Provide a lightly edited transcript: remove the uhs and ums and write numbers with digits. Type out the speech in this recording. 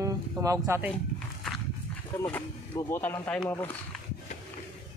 Tumawag sa atin. Ito, magbubuta lang tayo mga boss.